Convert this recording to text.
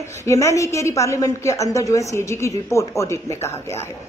ये मैं नहीं कह रही, पार्लियामेंट के अंदर जो है सीएजी की रिपोर्ट ऑडिट में कहा गया है।